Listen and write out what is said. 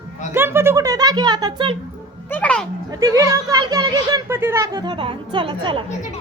गणपती कुठे आहे? दाखव आता, चल. ते व्हिडिओ कॉल केला की गणपती दाखवत होता. चला चला.